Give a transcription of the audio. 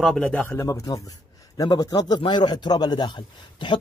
اللي داخل. لما بتنظف ما يروح التراب اللي داخل. تحط.